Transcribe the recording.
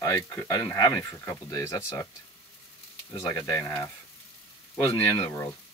I didn't have any for a couple days. That sucked. It was like a day and a half. It wasn't the end of the world.